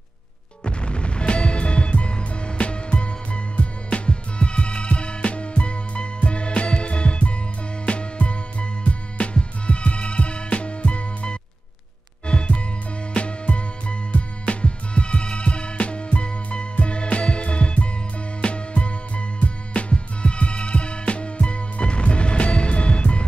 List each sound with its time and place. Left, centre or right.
0.7 s music: left